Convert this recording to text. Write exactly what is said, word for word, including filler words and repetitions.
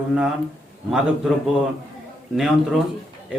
উন্নয়ন, মাদকদ্রব্য নিয়ন্ত্রণ।